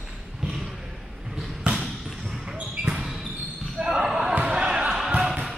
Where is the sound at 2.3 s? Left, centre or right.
Centre.